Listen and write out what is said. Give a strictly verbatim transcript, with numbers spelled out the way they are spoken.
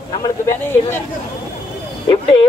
நம்மளுக்கு வேலையே இல்லை. இப்படி.